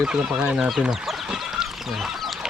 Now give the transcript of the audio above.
Ito na pakain natin, oh. Yan.